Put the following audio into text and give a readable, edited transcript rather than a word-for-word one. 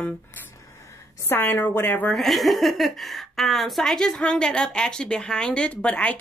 sign or whatever. So I just hung that up actually behind it, but I